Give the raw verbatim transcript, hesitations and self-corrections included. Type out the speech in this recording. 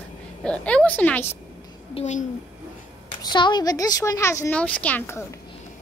It was a nice doing. Sorry, but this one has no scan code.